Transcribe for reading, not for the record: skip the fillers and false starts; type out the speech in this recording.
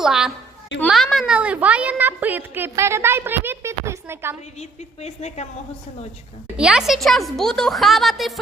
Мама наливає напитки. Передай привіт підписникам. Привіт підписникам мого синочка. Я сейчас буду хавати.